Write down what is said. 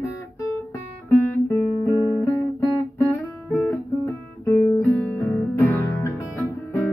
(no speech)